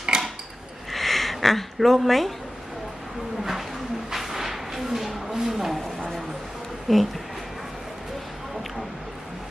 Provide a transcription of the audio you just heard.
อ่ะ โล่งไหม ไม่มีหนองออกมาเลย นี่